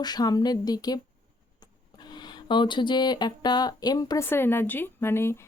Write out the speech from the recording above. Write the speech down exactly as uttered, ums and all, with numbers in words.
সামনের দিকে হচ্ছে যে একটা এমপ্রেসের এনার্জি, মানে।